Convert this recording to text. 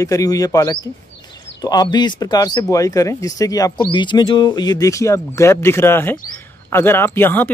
करी हुई है पालक की। तो आप भी इस प्रकार से बुआई करें जिससे कि आपको बीच में जो ये देखिए आप गैप दिख रहा है, अगर आप यहाँ पे।